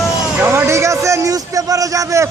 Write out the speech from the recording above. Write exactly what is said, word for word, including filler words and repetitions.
বাবা ঠিক আছে, নিউজ পেপারে যাবে।